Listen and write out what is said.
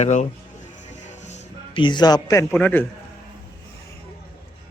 Pizza pan pun ada.